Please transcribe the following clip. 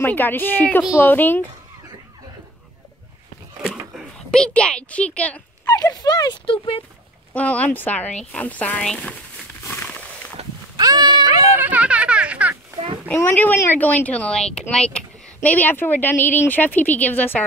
My God, is Chica floating? Beat that, Chica! I can fly, stupid! Well, I'm sorry. I'm sorry. I wonder when we're going to the lake. Like, maybe after we're done eating, Chef Pee Pee gives us our